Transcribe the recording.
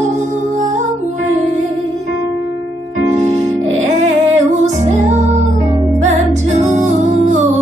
Mwen, e ou se.